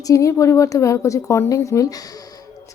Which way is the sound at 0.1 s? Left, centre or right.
Left.